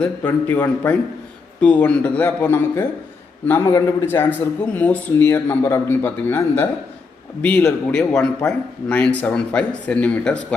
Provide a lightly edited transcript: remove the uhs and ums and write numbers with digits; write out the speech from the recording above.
21.21 இருக்குது. அப்போ நமக்கு நம்ம கண்டுபிடிச்ச ஆன்சருக்கு most near number அப்படின்னு பார்த்தீங்கன்னா இந்த பியில் இருக்கக்கூடிய 1.975 centimeter square.